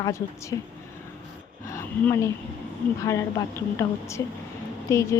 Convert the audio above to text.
কাজ হচ্ছে, মানে ভাড়ার বাথরুমটা হচ্ছে। তো এই যে।